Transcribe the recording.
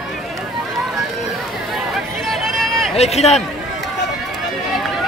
Allez, Krilan.